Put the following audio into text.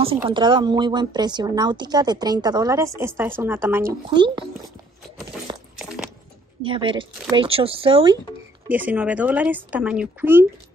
Hemos encontrado a muy buen precio. Náutica de $30. Esta es una tamaño queen. Y a ver, Rachel Zoe, $19, tamaño queen.